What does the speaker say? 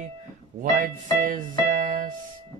Wipes his ass.